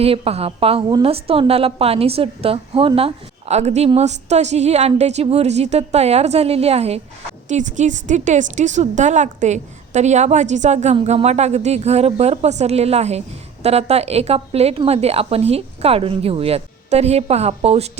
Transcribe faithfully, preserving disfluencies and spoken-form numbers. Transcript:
हे पहा, पाहूनच तोंडाला पाणी सुटतं हो ना. अगदी मस्त अशी ही अंड्याची भुर्जी तर तयार झालेली आहे. तितकीच ती टेस्टीसुद्धा लागते. तर या भाजीचा घमघमाट अगदी घरभर पसरलेला आहे. तर आता एका प्लेटमध्ये आपण ही काढून घेऊयात. तर हे पहा, पौष्टिक.